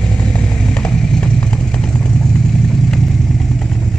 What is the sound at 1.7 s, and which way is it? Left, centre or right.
Vehicle, left.